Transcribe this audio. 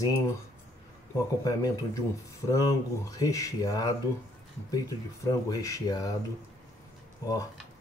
Com acompanhamento de um frango recheado, um peito de frango recheado, ó.